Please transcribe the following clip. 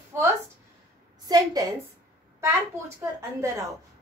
First sentence, पैर पोंछकर अंदर आओ।